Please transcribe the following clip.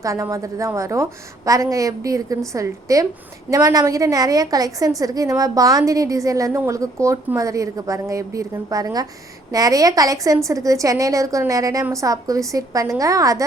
அந்த மாதிரி தான் வரும். பாருங்கள் எப்படி இருக்குன்னு சொல்லிட்டு. இந்த மாதிரி நம்மக்கிட்ட நிறைய கலெக்ஷன்ஸ் இருக்குது. இந்த மாதிரி பாந்தினி டிசைன்லேருந்து உங்களுக்கு கோட் மாதிரி இருக்குது. பாருங்கள் எப்படி இருக்குன்னு பாருங்கள். நிறைய கலெக்ஷன்ஸ் இருக்குது. சென்னையில் இருக்கிற நிறைய நம்ம ஷாப்புக்கு விசிட் பண்ணுங்கள்.